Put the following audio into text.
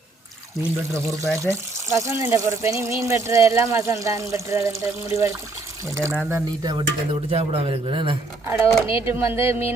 மீன் வெட்டுற பொறுப்பாட்டு. வசந்தின் பொறுப்பேனி மீன் வெட்டுறது எல்லாம் வசந்த் தான் வெட்டுறதுன்ற முடிவெடுத்து. என்ன நான் தான் நீட்டாக வெட்டி தந்து விட்டு சாப்பிடாம இருக்கிறேன் என்ன? அடோ, நேற்றும் வந்து மீன்.